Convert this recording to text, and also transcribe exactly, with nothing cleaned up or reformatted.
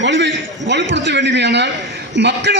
வலிமை வலுப்படுத்த வேண்டுமேயானால் மக்கள்.